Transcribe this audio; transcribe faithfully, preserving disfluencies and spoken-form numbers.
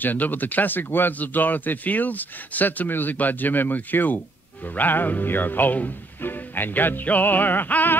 Agenda with the classic words of Dorothy Fields, set to music by Jimmy McHugh. Grab your coat and get your hat.